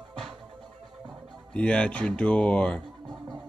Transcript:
Be at your door.